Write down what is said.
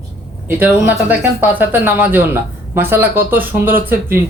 এটার ওড়নাটা দেখেন, পাঁচ হাতের নামাজে ওড়না, মাশাআল্লাহ কত সুন্দর হচ্ছে প্রিন্ট।